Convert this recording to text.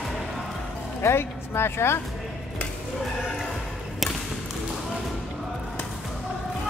Hey, smash, huh?